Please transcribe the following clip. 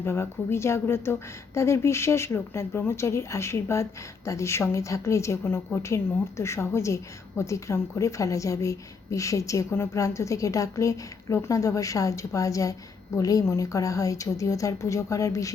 বাবা খুবই জাগ্রত। তাদের বিশ্বাস লোকনাথ ব্রহ্মচারীর আশীর্বাদ তাদের সঙ্গে থাকলে যে কোনো কঠিন মুহূর্ত সহজে অতিক্রম করে ফেলা যাবে। বিশ্বের যে কোনো প্রান্ত থেকে ডাকলে লোকনাথ বাবার সাহায্য পাওয়া যায় বলেই মনে করা হয়। যদিও তার পুজো করার বিশেষ।